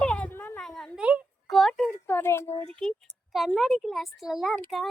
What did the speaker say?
நாங்கள் வந்து கோட்டூர் போகிறோம். எங்கள் ஊருக்கு கண்ணாடி கிளாஸ்லலாம் இருக்கா.